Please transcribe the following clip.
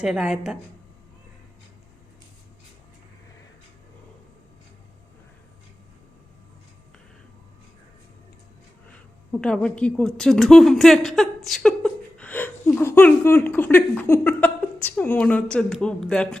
রায়তা। ওটা আবার কি করছো? ধূপ দেখাচ্ছ, গোল গোল করে ঘোরাচ্ছ, মনে হচ্ছে ধূপ দেখা।